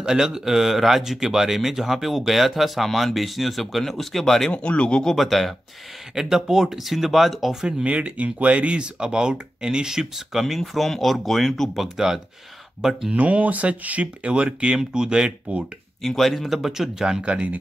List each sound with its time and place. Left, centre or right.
0.0 s speech: centre
4.5 s speech: left
5.1 s speech: centre
6.1 s speech: centre
7.6 s speech: right; by 10.4 s centre
10.4 s speech: centre
11.8 s speech: centre
13.1 s speech: right
16.0 s speech: centre
17.2 s speech: right